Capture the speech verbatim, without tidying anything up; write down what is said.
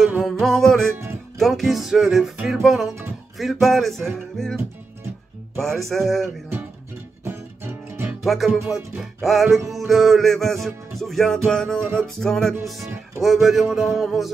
M'envoler, tant qui se défile pendant qu'on file pas les serviles, pas les serviles. Toi comme moi, tu as le goût de l'évasion, souviens-toi nonobstant la douce rébellion dans mon.